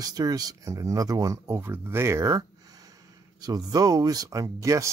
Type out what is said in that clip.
And another one over there. So those, I'm guessing,